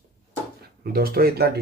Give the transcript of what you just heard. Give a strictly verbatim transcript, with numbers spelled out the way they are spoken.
दोस्तों इतना।